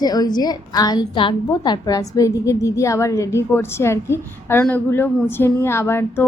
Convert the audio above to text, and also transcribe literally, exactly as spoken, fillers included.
ওই যে আল ডাকবো, তারপর আসবে। এদিকে দিদি আবার রেডি করছে আর কি, কারণ ওগুলো মুছে নিয়ে আবার তো।